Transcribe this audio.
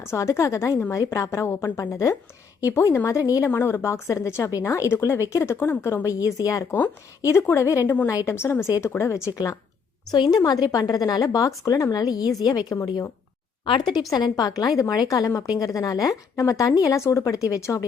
So அதுக்காக தான் இந்த மாதிரி ப்ராப்பராக ஓப்பன் பண்ணுது. இப்போது இந்த மாதிரி நீளமான ஒரு பாக்ஸ் இருந்துச்சு அப்படின்னா இதுக்குள்ளே வைக்கிறதுக்கும் நமக்கு ரொம்ப ஈஸியாக இருக்கும். இது கூடவே 2-3 ஐட்டம்ஸும் நம்ம சேர்த்து கூட வச்சுக்கலாம். ஸோ இந்த மாதிரி பண்ணுறதுனால பாக்ஸ்குள்ளே நம்மளால் ஈஸியாக வைக்க முடியும். அடுத்த டிப்ஸ் என்னென்னு பார்க்கலாம். இது மழைக்காலம் அப்படிங்கிறதுனால நம்ம தண்ணியெல்லாம் சூடுபடுத்தி வச்சோம்.